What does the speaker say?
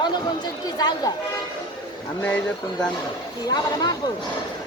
জনগণ কি যাওগা। আপনি এই যে তুমি জানতেন। কি আবার মারবো?